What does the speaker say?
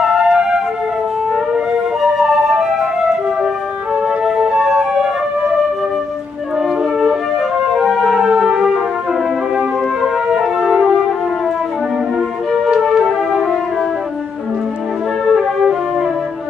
(no speech)